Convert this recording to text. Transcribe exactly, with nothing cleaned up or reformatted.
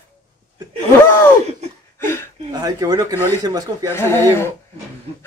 Ay, qué bueno que no le hice más confianza, ya llegó.